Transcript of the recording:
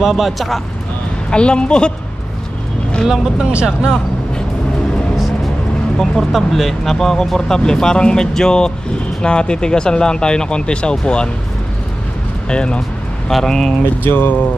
Baba, tsaka ang lambot. Ang lambot ng shock, no? Komportable, napaka-komportable. Parang medyo natitigasan lang tayo ng konti sa upuan. Ayan, no? Parang medyo